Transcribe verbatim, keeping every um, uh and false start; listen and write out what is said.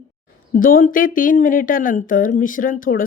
दोन ते तीन मिनिटानंतर मिश्रण थोडं.